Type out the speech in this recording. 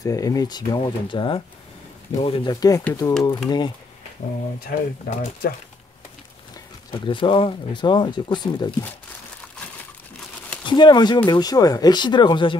MH 명호전자께 그래도 굉장히 잘 나와있죠. 자, 그래서 여기서 이제 꽂습니다. 여기. 충전하는 방식은 매우 쉬워요. 엑시드라 검색하시면.